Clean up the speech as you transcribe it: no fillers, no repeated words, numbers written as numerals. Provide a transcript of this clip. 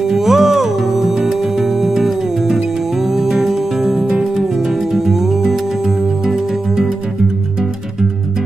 Oh.